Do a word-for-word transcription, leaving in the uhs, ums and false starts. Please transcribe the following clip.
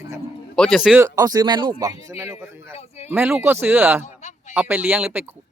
โอ้จะซื้อเอาซื้อแม่ลูกบ่ ซื้อแม่ลูกก็ซื้อครับ แม่ลูกก็ซื้อเหรอ เอาไปเลี้ยงหรือไป